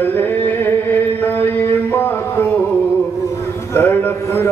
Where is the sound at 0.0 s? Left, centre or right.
Left.